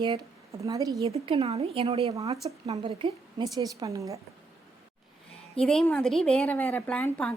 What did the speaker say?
அது மாதிரி எதுக்குனாலும் என்னுடைய வாட்ஸ்அப் நம்பருக்கு மெசேஜ் பண்ணுங்கள். இதே மாதிரி வேறு வேறு பிளான் பார்க்க.